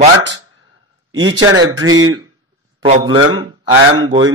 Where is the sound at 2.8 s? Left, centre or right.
Centre.